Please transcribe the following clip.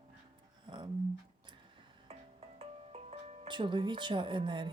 Чоловіча енергія.